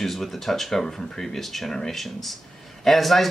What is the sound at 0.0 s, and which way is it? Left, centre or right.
Speech, centre.